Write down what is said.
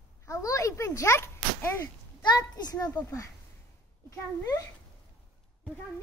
Hallo, ik ben Jack en dat is mijn papa. We gaan nu.